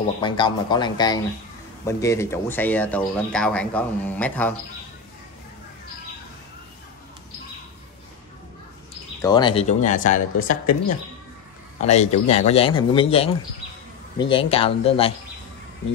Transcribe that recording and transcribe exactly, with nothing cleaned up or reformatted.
Khu vực ban công là có lan can nè. Bên kia thì chủ xây tường lên cao khoảng có một mét hơn. Cửa này thì chủ nhà xài là cửa sắt kính nha. Ở đây thì chủ nhà có dán thêm cái miếng dán, miếng dán cao lên tới đây. Miếng